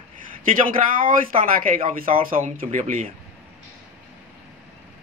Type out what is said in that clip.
ជាចុងក្រោយស្តង់ដារ KX Official សូមជម្រាបលា។